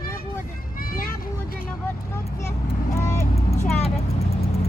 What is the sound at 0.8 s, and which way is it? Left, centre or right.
Vehicle, left.